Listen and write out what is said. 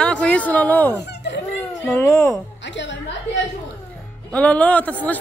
Fala com isso, Lolo. Lolo. Aqui, vai bater, Júnior. Ô, Lolo, tá sendo.